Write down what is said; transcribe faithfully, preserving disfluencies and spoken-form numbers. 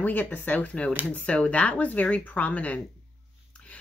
We get the South Node, and so that was very prominent.